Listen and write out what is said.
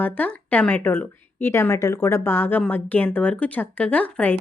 తర్వాత టమాటోలు, ఈ టమాటోలు కూడా బాగా మగ్గేంత వరకు చక్కగా ఫ్రై.